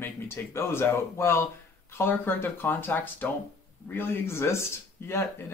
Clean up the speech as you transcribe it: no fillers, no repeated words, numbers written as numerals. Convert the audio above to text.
Make me take those out. Well, color corrective contacts don't really exist yet in